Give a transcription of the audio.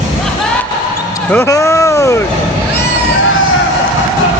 Hoy!